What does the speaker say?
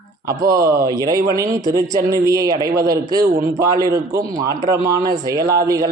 அப்போது இறைவனின் திருச்சந்நிதியை அடைவதற்கு உன்பால் இருக்கும் மாற்றமான செயலாதிகள்.